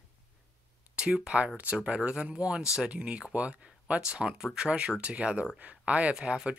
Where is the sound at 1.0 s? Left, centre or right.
Centre.